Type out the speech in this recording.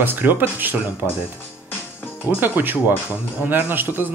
Небоскреб этот, что ли, он падает? Ой, какой чувак. Он, наверное, что-то знает.